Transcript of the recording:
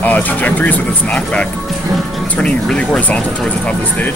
trajectories with its knockback, turning really horizontal towards the top of the stage.